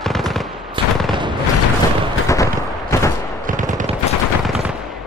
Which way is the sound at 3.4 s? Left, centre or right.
Right.